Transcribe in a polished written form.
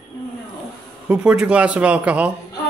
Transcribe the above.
No. Who poured your glass of alcohol?